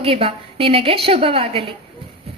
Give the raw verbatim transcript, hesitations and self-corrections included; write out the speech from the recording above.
ಬಾ, ನಿನಗೆ ಶುಭವಾಗಲಿ.